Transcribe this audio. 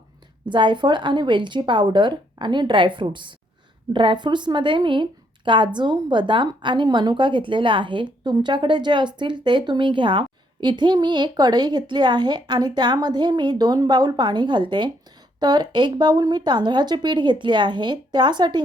जायफळ आणि वेलची पावडर आणि ड्रायफ्रूट्स. ड्रायफ्रूट्समध्ये मी काजू, बदाम आणि मनुका घेतलेला आहे. तुमच्याकडे जे असतील ते तुम्ही घ्या. इथे मी एक कढई घेतली आहे आणि त्यामध्ये मी 2 बाऊल पाणी घालते. तर 1 बाऊल मी तांदळाचे पीठ घेतले आहे. त्यासाठी.